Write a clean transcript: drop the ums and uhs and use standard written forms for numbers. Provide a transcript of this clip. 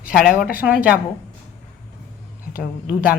11:30টার সময় যাব, হয়তো দুধ।